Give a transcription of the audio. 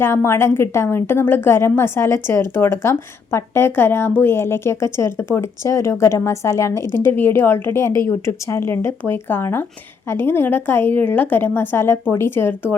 ആ മണം കിട്ടാൻ വേണ്ടിയിട്ട് നമ്മൾ ഗരം മസാല ചേർത്ത് കൊടുക്കാം. പട്ട, കരാമ്പു, ഏലക്കയൊക്കെ ചേർത്ത് പൊടിച്ച ഒരു ഗരം മസാലയാണ്. ഇതിന്റെ വീഡിയോ ഓൾറെഡി എന്റെ യൂട്യൂബ് ചാനലുണ്ട്, പോയി കാണാം. അല്ലെങ്കിൽ നിങ്ങളുടെ കയ്യിലുള്ള ഗരം മസാല പൊടി ചേർത്ത്.